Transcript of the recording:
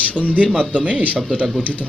সন্ধির মাধ্যমে এই শব্দটা গঠিত।